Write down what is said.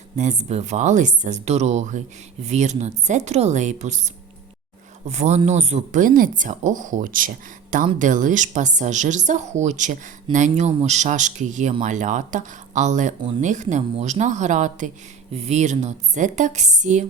Не збивалися з дороги. Вірно, це тролейбус. Воно зупиниться охоче, там, де лиш пасажир захоче. На ньому шашки є малята, але у них не можна грати. Вірно, це таксі.